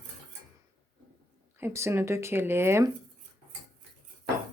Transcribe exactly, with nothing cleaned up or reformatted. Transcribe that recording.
Hepsini dökelim.